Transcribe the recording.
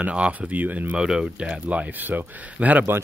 Off of you in MotoDad life. So I've had a bunch